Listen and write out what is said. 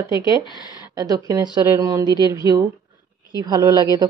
থেকে দক্ষিণেশ্বরের মন্দিরের ভিউ কি ভালো লাগে। তো।